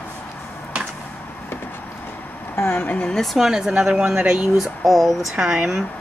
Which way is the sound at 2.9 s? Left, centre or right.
Centre.